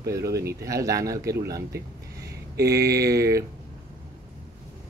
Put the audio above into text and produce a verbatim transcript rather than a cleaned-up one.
Pedro Benítez Aldana, el querulante. Eh,